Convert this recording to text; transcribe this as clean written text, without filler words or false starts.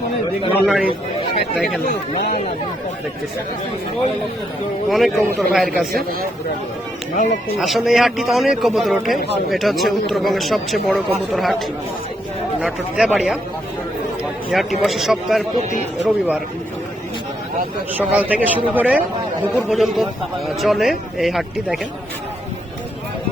নরনারী দেখেন, দেখতেছে অনেক কবুতর ভাইয়ের কাছে। আসলে এই হাটটিতে অনেক কবুতর ওঠে। এটা হচ্ছে উত্তরবঙ্গের সবচেয়ে বড় কবুতর হাট, নাটোর তেবাড়িয়া। এই হাটটি বসে সপ্তাহের প্রতি রবিবার সকাল থেকে শুরু করে দুপুর পর্যন্ত চলে এই হাটটি। দেখেন।